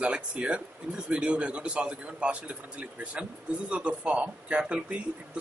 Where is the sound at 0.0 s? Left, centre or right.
Centre.